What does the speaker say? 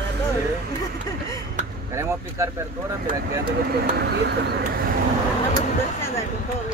Sí. Queremos picar verduras, mira, que ando los poquito.